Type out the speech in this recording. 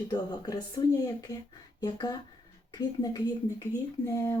Чудова красуня, яка квітне, квітне, квітне.